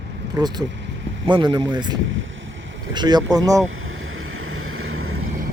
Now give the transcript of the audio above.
Просто в мене немає слів. Так що я погнав.